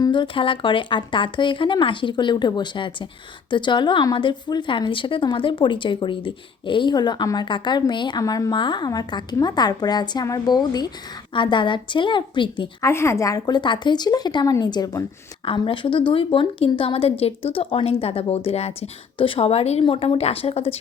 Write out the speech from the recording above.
সুন্দর খেলা করে। আর তাথই এখানে মাসির কোলে উঠে বসে আছে। তো চলো আমাদের ফুল ফ্যামিলির সাথে তোমাদের পরিচয় করিয়ে দিই। এই হলো আমার কাকার মেয়ে, আমার মা, আমার কাকিমা, তারপরে আছে আমার বৌদি আর দাদার ছেলে আর প্রীতি। আর হ্যাঁ, যার কোলে তাথই ছিল সেটা আমার নিজের বোন। আমরা শুধু দুই বোন, কিন্তু আমাদের জেঠতু তো অনেক দাদা বৌদিরা আছে। তো সবারই মোটামুটি আসার কথা ছিল।